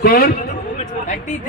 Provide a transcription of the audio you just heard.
Score.